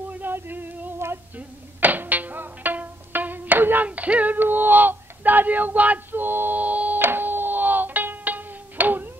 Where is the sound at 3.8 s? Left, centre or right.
Right.